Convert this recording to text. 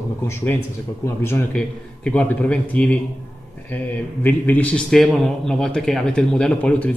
Come consulenza, se qualcuno ha bisogno che guardi i preventivi, ve li sistemano una volta che avete il modello, poi lo utilizzate.